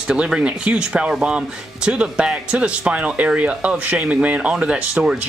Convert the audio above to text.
Delivering that huge power bomb to the back, to the spinal area of Shane McMahon onto that storage